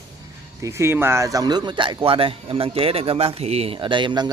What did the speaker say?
Thì khi mà dòng nước nó chạy qua đây, em đang chế đây các bác, thì ở đây em đang.